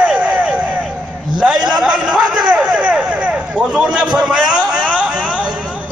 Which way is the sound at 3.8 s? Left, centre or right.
Centre.